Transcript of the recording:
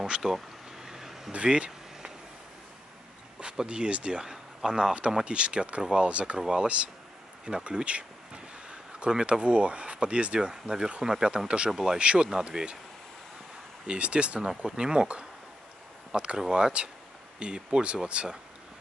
Что дверь в подъезде, она автоматически открывалась, закрывалась и на ключ. Кроме того, в подъезде наверху на пятом этаже была еще одна дверь. И, естественно, кот не мог открывать и пользоваться.